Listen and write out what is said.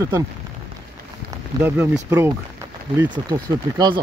Da bi vam iz prvog lica to sve prikazao.